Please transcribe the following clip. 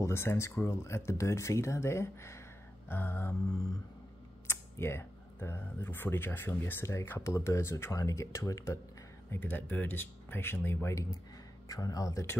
The same squirrel at the birdfeeder there. Yeah, the little footage I filmed yesterday, a couple of birds were trying to get to it, but maybe that bird is patiently waiting, trying. Oh, the two